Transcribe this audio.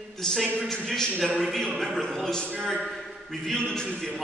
The sacred tradition that revealed. Remember, the Holy Spirit revealed the truth to the